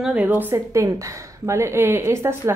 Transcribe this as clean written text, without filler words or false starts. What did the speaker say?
Uno de 2.70, ¿vale? Estas